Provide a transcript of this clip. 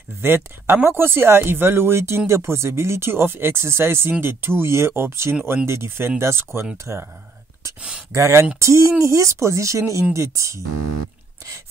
That Amakhosi are evaluating the possibility of exercising the 2-year option on the defender's contract, guaranteeing his position in the team.